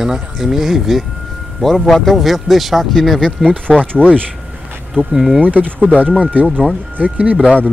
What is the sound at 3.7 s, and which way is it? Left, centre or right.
Speech, left.